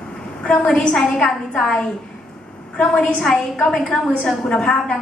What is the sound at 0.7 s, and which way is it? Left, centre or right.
Speech, centre.